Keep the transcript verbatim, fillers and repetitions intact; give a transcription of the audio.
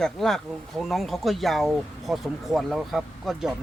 จากรากของน้องเขาก็ยาวพอสมควรแล้วครับ ก็หย่อน